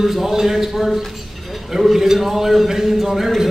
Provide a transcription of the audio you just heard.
All the experts, they were giving all their opinions on everything.